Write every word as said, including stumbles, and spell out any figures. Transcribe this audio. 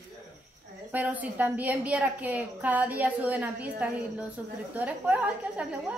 Pero si también viera que cada día suben las vistas y los suscriptores, pues hay que hacerle huevo.